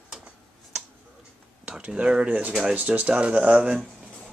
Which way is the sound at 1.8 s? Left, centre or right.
Right.